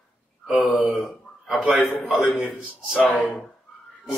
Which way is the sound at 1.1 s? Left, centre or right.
Centre.